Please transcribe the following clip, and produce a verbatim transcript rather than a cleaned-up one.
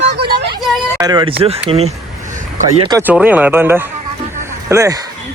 ആരും അടിച്ചു. ഇനി കയ്യൊക്കെ ചൊറിയണം കേട്ടോ എന്റെ, അല്ലേ?